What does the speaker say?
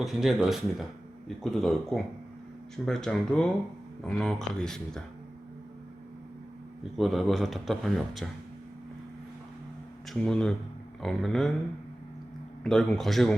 굉장히 넓습니다. 입구도 넓고 신발장도 넉넉하게 있습니다. 입구가 넓어서 답답함이 없죠. 중문을 나오면은 넓은 거실.